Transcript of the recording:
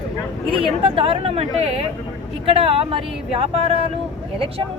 ఇది ఎంత దారుణం అంటే ఇక్కడ మరి వ్యాపారాలు ఎలక్షన్.